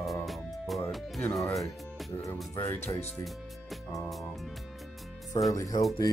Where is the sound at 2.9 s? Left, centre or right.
Left.